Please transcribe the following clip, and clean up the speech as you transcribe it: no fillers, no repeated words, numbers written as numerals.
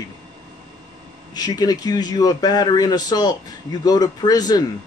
She can accuse you of battery and assault. You go to prison.